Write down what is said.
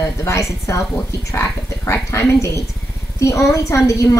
The device itself will keep track of the correct time and date. The only time that you